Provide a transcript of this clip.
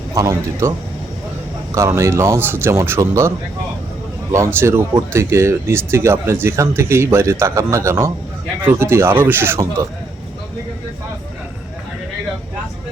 আনন্দিত, কারণ এই লঞ্চ যেমন সুন্দর, লঞ্চের উপর থেকে নিচ থেকে আপনি যেখান থেকেই বাইরে তাকান না কেন প্রকৃতি আরও বেশি সুন্দর।